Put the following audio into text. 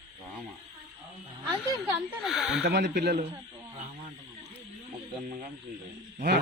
ఎంతమంది పిల్లలు? ముగ్గురు.